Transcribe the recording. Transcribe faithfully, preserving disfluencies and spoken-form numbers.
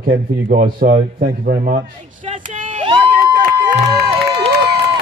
Can for you guys. So thank you very much. Thanks, Jesse!